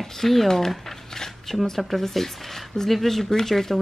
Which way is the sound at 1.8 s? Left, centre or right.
Centre.